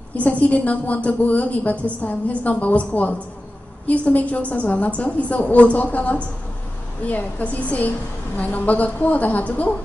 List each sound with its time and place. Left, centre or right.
0.1 s a woman's voice: left